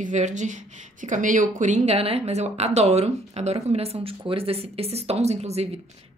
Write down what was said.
E verde fica meio coringa, né? Mas eu adoro, adoro a combinação de cores, esses tons, inclusive.